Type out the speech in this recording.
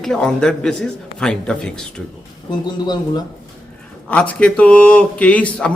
On that basis ফাইনটা fixed হইব। কোন কোন দোকানগুলা? আজকে তো কেস আমরা।